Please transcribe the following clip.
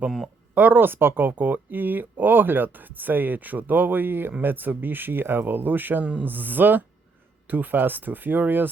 Розпаковку і огляд цієї чудової Mitsubishi Evolution з Too Fast Too Furious.